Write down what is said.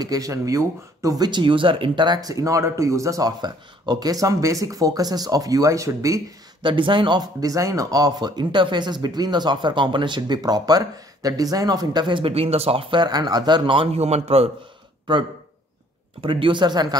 Application view to which user interacts in order to use the software. Okay, some basic focuses of UI should be the design of interfaces between the software components should be proper. The design of interface between the software and other non-human producers and